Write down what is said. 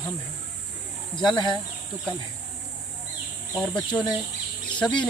हम हैं, जल है तो कल है। और बच्चों ने सभी।